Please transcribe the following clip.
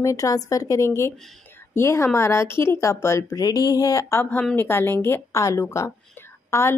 में ट्रांसफ़र करेंगे। ये हमारा खीरे का पल्प रेडी है। अब हम निकालेंगे आलू का। आलू।